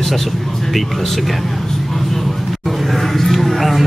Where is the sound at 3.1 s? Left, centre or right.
Centre.